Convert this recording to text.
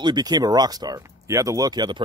Became a rock star. He had the look, he had the